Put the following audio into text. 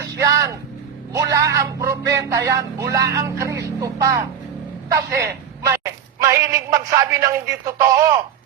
Yan. Bula ang propeta yan. Bula ang Kristo pa. Kasi mahilig magsabi ng hindi totoo.